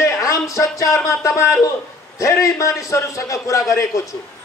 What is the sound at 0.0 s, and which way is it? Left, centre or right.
A man's voice, left.